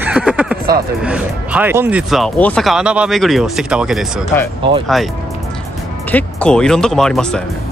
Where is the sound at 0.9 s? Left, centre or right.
Centre.